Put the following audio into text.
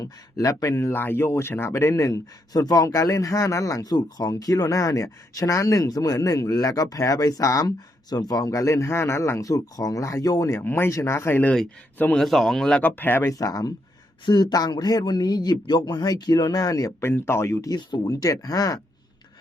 และเป็นลาโยชนะไปได้ 1 ส่วนฟอร์มการเล่น 5 นัดหลังสุดของคิโรนาเนี่ยชนะ 1 เสมอ 1 และก็แพ้ไป 3 ส่วนฟอร์มการเล่น 5 นัดหลังสุดของลาโยเนี่ยไม่ชนะใครเลย เสมอ 2 แล้วก็แพ้ไป 3 สื่อต่างประเทศวันนี้หยิบยกมาให้คิโรนาเนี่ยเป็นต่ออยู่ที่ 0.75